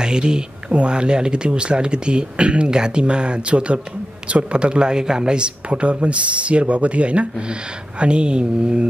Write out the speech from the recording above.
खेरि उहाँहरूले अलिकति उसलाई अलिकति घाँटीमा चोटपटक लागेको हामीलाई फोटोहरू पनि सेयर भएको थियो होइन। अनि।